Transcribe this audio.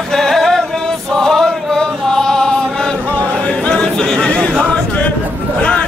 Xêr sorgulamet.